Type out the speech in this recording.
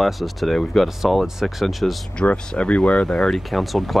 Classes today. We've got a solid 6 inches, drifts everywhere. They already canceled class.